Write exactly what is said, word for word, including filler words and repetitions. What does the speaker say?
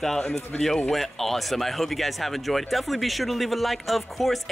Out, and this video went awesome. I hope you guys have enjoyed. Definitely be sure to leave a like, of course,